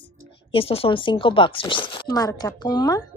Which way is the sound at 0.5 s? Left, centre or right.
Left.